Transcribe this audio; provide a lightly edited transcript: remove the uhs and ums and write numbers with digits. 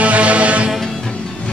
(no speech)